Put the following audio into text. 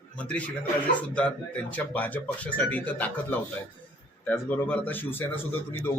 मंत्री शिवेंद्रराजे सुद्धा त्यांच्या भाजप पक्षासाठी इथं ताकद लावत आहेत. त्याचबरोबर आता शिवसेना सुद्धा तुम्ही दोघं.